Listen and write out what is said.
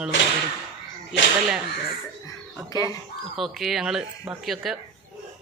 വരരുത്, അല്ലേ? അതല്ലേ? ഓക്കെ. ഓക്കെ, ഞങ്ങൾ ബാക്കിയൊക്കെ.